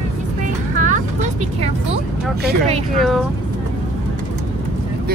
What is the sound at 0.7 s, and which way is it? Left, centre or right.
Vehicle, right.